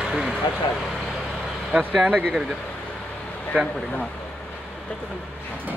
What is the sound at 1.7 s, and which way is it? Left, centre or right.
Speech, right.